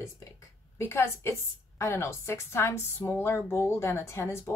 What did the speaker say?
This big. Because it's, I don't know, 6 times smaller ball than a tennis ball.